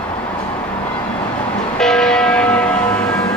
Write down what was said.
(no speech)